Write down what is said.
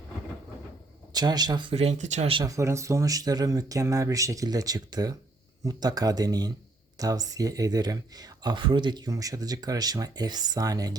Çarşaf, renkli çarşafların sonuçları mükemmel bir şekilde çıktı. Mutlaka deneyin. Tavsiye ederim. Afrodit yumuşatıcı karışımı efsane.